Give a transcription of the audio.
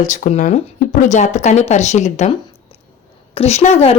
దలుచుకున్నాను. ఇప్పుడు జాతకాన్ని పరిశీలిద్దాం. కృష్ణ గారు.